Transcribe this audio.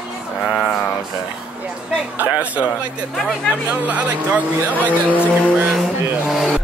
Ah, okay. Yeah. That's I don't like that dark. I mean, I like dark meat. I don't like that chicken breast. Yeah.